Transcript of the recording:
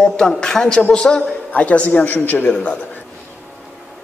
Savobdan qancha bo'lsa, akasiga ham shuncha beriladi.